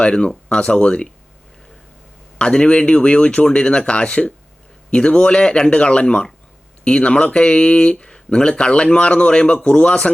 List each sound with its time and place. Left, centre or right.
0.0 s speech: left
2.4 s speech: left